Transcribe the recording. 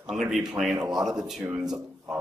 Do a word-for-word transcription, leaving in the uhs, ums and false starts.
I'm gonna be playing a lot of the tunes.